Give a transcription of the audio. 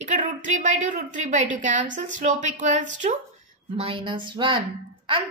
ఇక్కడ root 3 by 2, root 3 by 2 cancel, slope equals to -1.